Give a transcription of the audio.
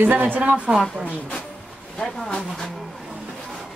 Isabel, tira uma foto. Vai pra lá, vai.